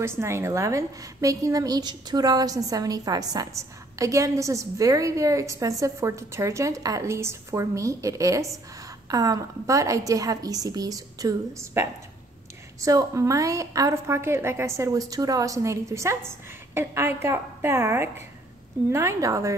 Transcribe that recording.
9.11, making them each $2.75. Again, this is very, very expensive for detergent, at least for me it is. But I did have ECBs to spend. So my out-of-pocket, like I said, was $2.83, and I got back $9.